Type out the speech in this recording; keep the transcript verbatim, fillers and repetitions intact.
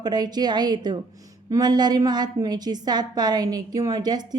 पकडायचे आहेत. मल्हारी महात्म्याची सात पारायणे किंवा जास्तीत.